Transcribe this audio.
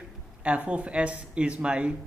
F of s is my